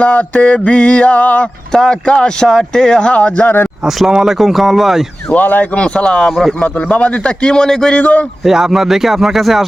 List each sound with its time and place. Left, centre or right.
0.0 s mantra: left
1.7 s speech: centre
2.7 s mantra: centre
3.8 s speech: centre
5.3 s speech: left
5.8 s mantra: left
6.6 s mantra: left
7.9 s speech: left
8.4 s speech: centre